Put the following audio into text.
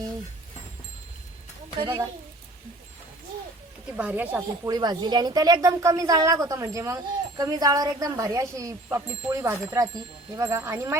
हे बघा, किती भारी अशी आपली पोळी भाजलेली आणि त्याला एकदम कमी जाळ लागतो, म्हणजे मग कमी जाळावर एकदम भारी अशी आपली पोळी भाजत राहते. हे बघा आणि.